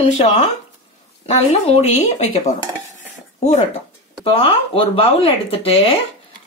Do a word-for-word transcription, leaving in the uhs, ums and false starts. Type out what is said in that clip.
நிமிஷம் நல்லா மூடி வைக்க போறோம், ஊறட்டும். இப்போ ஒரு பவுல் எடுத்துட்டு.